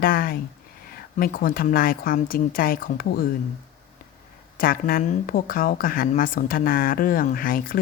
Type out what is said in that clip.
ได้ ไม่ควรทำลายความจริงใจของผู้อื่น จากนั้นพวกเขาก็หันมาสนทนาเรื่องไหเค